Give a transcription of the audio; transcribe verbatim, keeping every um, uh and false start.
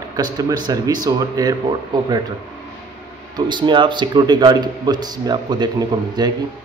Customer service और airport operator. तो इसमें आप सिक्योरिटी गार्ड की पोस्ट इसमें आपको देखने को मिल जाएगी।